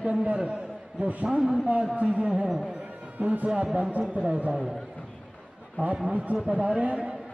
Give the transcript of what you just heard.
के अंदर जो शानदार चीजें हैं उनसे आप वंचित रह जाए। आप नीचे पधारें।